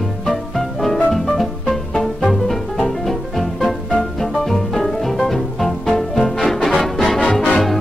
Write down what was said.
(no speech)